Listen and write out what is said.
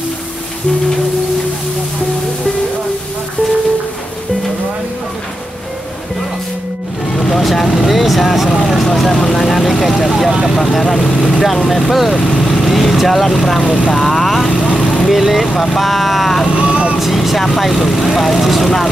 Untuk saat ini saya selesai menangani kejadian kebakaran gudang mebel di Jalan Pramuka milik Bapak Haji siapa itu? Pak Haji Sunar.